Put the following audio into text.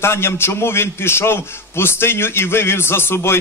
Питанням, чому він пішов в пустиню і вивів за собою.